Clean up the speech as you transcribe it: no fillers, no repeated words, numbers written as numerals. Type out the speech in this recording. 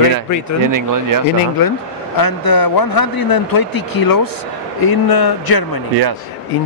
Great Britain. In England, yes. In England, and 120 kilos in Germany. Yes. In